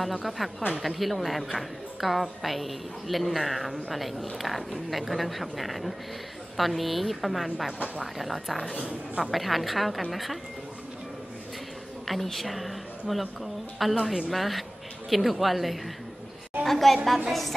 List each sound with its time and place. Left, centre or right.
0.0 s a woman's voice: centre
12.1 s a woman's voice: centre